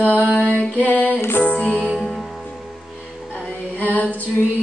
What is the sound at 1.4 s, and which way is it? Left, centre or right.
Music, left.